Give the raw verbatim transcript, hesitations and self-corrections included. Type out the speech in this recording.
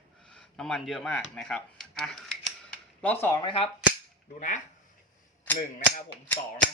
น้ำมันเยอะมากนะครับอ่ะ รอบสองนะครับ ดูนะ หนึ่งนะครับผมสองนะ